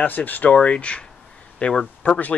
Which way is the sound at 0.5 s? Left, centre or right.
Left.